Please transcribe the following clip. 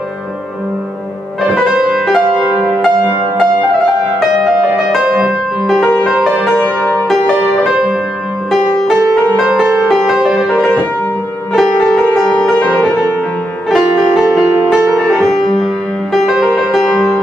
(no speech)